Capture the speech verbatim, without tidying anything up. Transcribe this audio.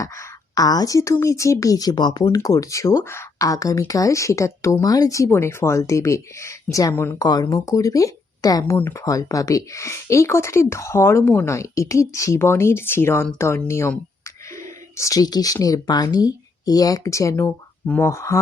আজ তুমি যে বীজ বপন করছো, আগামীকাল সেটা তোমার জীবনে ফল দেবে। যেমন কর্ম করবে তেমন ফল পাবে। এই কথাটি ধর্ম নয়, এটি জীবনের চিরন্তন নিয়ম। শ্রীকৃষ্ণের বাণী এ এক যেন মহা।